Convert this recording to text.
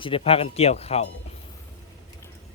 สิได้พากันเกี่ยวข้าว